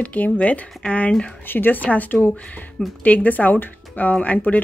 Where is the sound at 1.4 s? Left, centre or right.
Left.